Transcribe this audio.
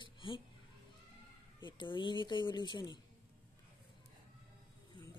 है। ये तो ईवी का इवोल्यूशन है।